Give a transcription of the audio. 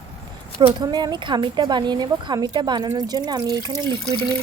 প্রথমে আমি খামিরটা বানিয়ে নেব। খামিরটা বানানোর জন্য আমি এখানে লিকুইড মিল্ক।